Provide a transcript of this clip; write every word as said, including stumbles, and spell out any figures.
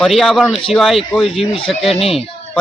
પર્યાવરણ સિવાય કોઈ જીવી શકે નહીં.